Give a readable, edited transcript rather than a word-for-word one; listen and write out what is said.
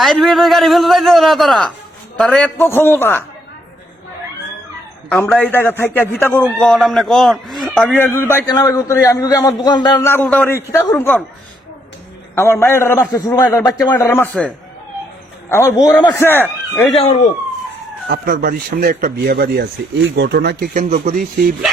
Fire ব্রিগেডের গাড়ি ফেলতে যাইতে না তারা, তার এত ক্ষমতা। আমরা এই জায়গা থাইকা কিতা করুম কন, আপনি কন? আমি যদি বাইকে না বাই করতে পারি, আমি যদি আমার দোকানদার না করতে পারি, কিতা করুম কন? আমার মায়ের মারছে, ছোট মায়ের, বাচ্চা মায়ের মারছে, আমার বউরা মারছে, এই যে আমার বউ। আপনার বাড়ির সামনে একটা বিয়া বাড়ি আছে, এই ঘটনাকে কেন্দ্র করে সেই।